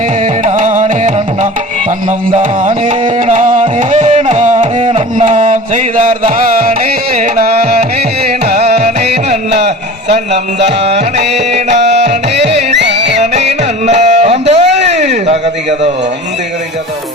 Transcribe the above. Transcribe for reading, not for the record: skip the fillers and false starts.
நானே நன்னா தன்னம் தானே நானே நானே நன்னா. செய்தார் தானே நானே நானே நன்னா தன்னம் தானே நானே நானே நன்னா. தகதிகதோம் திகதிகதோம்.